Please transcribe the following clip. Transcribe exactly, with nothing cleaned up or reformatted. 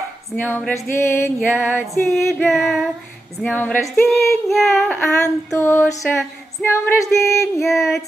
С днем рождения тебя! С днем рождения, Антоша! С днем рождения!